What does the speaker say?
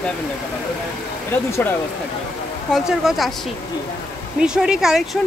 Lavender colour, এটা 200 টাকা গজ থাকবে। ফলসের গজ 80। মিশরি কালেকশন।